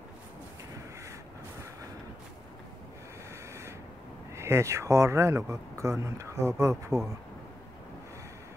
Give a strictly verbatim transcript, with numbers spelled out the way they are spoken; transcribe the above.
He chore lo ka ka non tho ba pho.